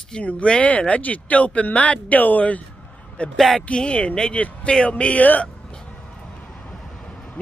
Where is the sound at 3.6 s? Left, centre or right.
Centre.